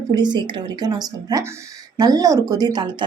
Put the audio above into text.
புளி சேர்க்குற வரைக்கும் நான் சொல்கிறேன். நல்ல ஒரு கொதி தலை.